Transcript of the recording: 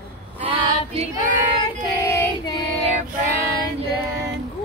Happy birthday, dear Brandon.